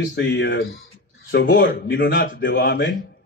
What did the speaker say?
Acestui sobor minunat de oameni.